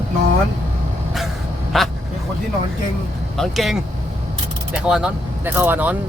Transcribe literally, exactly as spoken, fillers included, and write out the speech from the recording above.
นอน ฮะ เป็นคนที่นอนเก่ง นอนเก่ง แต่เขาว่านอนแต่เขาว่านอน